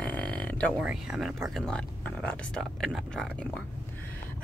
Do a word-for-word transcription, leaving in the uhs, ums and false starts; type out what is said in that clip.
And don't worry, I'm in a parking lot. I'm about to stop and not drive anymore.